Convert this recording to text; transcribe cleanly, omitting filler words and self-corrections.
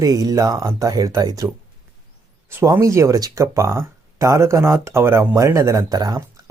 ಇಲ್ಲ ಅಂತ ಹೇಳ್ತಾ ಇದ್ರು. ಸ್ವಾಮೀಜಿಯವರ ಚಿಕ್ಕಪ್ಪ ತಾರಕನಾಥ್ ಅವರ ಮರಣದ ನಂತರ.